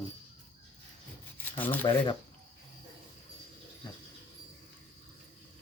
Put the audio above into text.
หั่นลงไปเลยครับ